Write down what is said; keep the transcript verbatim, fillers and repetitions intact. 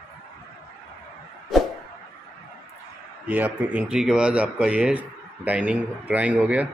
ये आपकी एंट्री के बाद आपका ये डाइनिंग ड्राइंग हो गया।